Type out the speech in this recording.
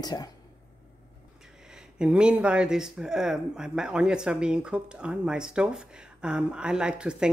And meanwhile, my onions are being cooked on my stove. I like to thank